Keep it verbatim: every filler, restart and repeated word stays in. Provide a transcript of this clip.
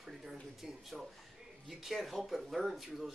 Pretty darn good team. So you can't help but learn through those.